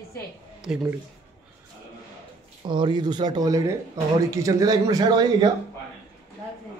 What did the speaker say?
एक मिनट। और ये दूसरा टॉयलेट है और ये किचन। जरा एक मिनट साइड आएंगे क्या?